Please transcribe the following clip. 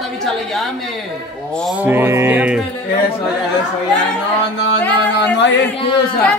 Bicha le llame. Oh, sí. Eso ya, no hay excusa.